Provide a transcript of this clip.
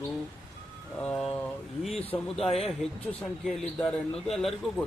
ಈ ಸಮುದಾಯ ಹೆಚ್ಚು ಸಂಖ್ಯೆಯಲ್ಲಿದ್ದಾರೆ ಅನ್ನೋದು ಎಲ್ಲರಿಗೂ ಗೊತ್ತು.